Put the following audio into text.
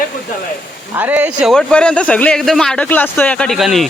अरे, शेवटपर्यंत सगळे एकदम अडकलं असतं एका ठिकाणी.